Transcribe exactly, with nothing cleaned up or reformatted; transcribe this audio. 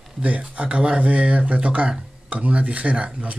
De acabar de retocar con una tijera los